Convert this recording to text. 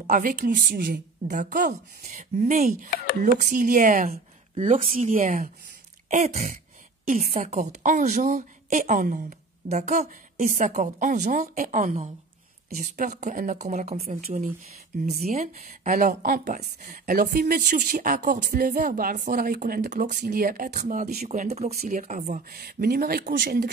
Avec le sujet, d'accord? Mais l'auxiliaire être, il s'accorde en genre et en nombre, d'accord? Il s'accorde en genre et en nombre. J'espère que انكم راكم فهمتوني مزيان. Alors on passe. Alors فين ما تشوف شي accord في le verbe، عرفوا راه غيكون عندك l'auxiliaire être، ما غاديش يكون عندك l'auxiliaire avoir. ملي ما غيكونش عندك.